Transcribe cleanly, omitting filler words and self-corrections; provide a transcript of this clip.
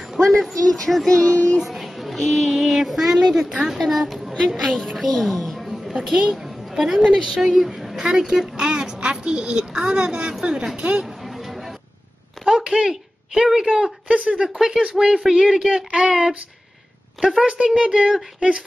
One of each of these, and finally to top it up, an ice cream. Okay? But I'm going to show you how to get abs after you eat all of that food, okay? Okay, here we go. This is the quickest way for you to get abs. The first thing to do is